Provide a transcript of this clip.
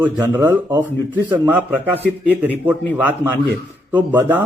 Journal of ન્યુટ્રિશનમાં પ્રકાશિત એક રિપોર્ટની વાત માનીએ તો બદામ.